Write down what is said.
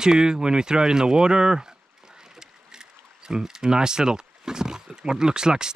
Two, when we throw it in the water, some nice little, what looks like